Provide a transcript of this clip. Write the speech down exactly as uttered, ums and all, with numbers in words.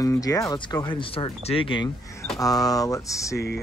And yeah, let's go ahead and start digging. Uh, let's see.